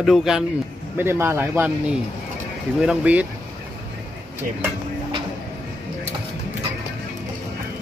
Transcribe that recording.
ดูกันไม่ได้มาหลายวันนี่ ฝีมือน้องบีท เค็ม